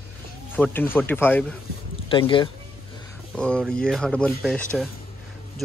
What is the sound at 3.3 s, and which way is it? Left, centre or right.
Speech, centre.